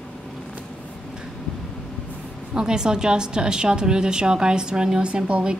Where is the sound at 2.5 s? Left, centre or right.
Centre.